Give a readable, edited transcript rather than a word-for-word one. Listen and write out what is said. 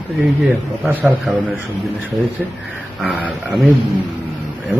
এই যে হতাশার কারণে সব জিনিস হয়েছে। আর আমি।